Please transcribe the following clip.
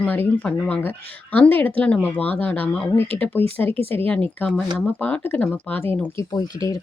மாரியும் பண்ணுவாங்க. அந்த இடத்துல நம்ம வாதாடாம, அவங்க கிட்ட போய் சரிக்கு சரியா நிக்காம, நம்ம பாட்டுக்கு நம்ம பாதைய நோக்கி போய்க்கிட்டே.